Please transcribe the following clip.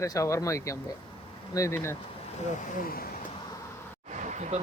ഷവർമ കഴിക്കാൻ പോവാ. എന്നാ ഇതിനെ ഇപ്പം.